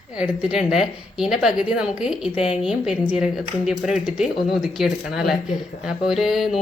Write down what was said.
എടുത്തിട്ടുണ്ട്. ഇതിന്റെ പകുതി നമുക്ക് ഈ തേങ്ങയും പെരുംജീരകത്തിന്റെ ഒപ്പം ഇട്ടിട്ട് ഒന്ന് ഒതുക്കിയെടുക്കണം അല്ലേ? അപ്പോൾ ഒരു